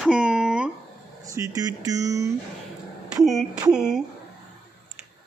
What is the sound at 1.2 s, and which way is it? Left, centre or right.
Speech, centre.